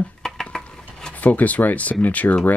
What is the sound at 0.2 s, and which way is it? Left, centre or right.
Dishes, centre.